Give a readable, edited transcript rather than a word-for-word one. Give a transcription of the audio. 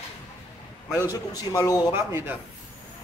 Máy hôm trước cũng Shimano các bác nhìn này.